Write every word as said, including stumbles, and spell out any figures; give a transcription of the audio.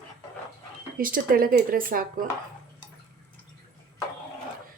ಇಷ್ಟು ತೆಳ್ಳಗೆ ಇದ್ದರೆ ಸಾಕು.